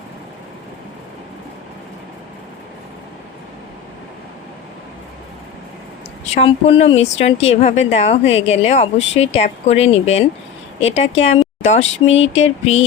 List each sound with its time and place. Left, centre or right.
6.3 s speech: left